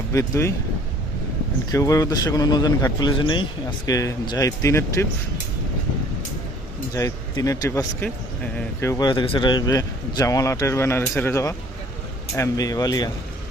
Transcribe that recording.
2। খেউপাড়ার উদ্দেশ্যে কোনো নৌযান ঘাট পুলিশে নেই। আজকে যাই তিনের ট্রিপ, যাই তিনের ট্রিপ আজকে। খেপুপাড়া থেকে সেরে আসবে জামাল আটের ব্যানারে সেরে যাওয়া এমবি বালিয়া।